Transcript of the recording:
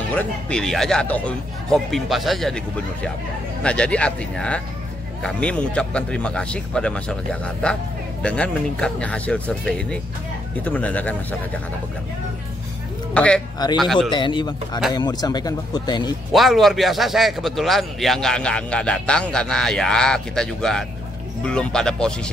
Pengangguran, pilih aja atau Hompimpa saja di gubernur siapa. Nah, jadi artinya kami mengucapkan terima kasih kepada masyarakat Jakarta dengan meningkatnya hasil survei ini, itu menandakan masyarakat Jakarta bergerak. Oke, hari ini HUT TNI, Bang. Ada yang mau disampaikan, Bang, HUT TNI? Wah, luar biasa, saya kebetulan ya nggak datang karena ya kita juga belum pada posisi.